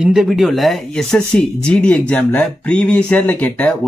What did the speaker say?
இந்த வீடியோல SSC GD எக்ஸாம்ல ப்ரீவியஸ் இயர்ல கேட்ட